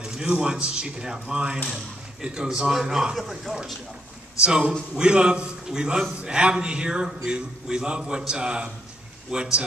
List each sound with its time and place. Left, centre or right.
0.0 s speech: centre
4.4 s a man's voice: centre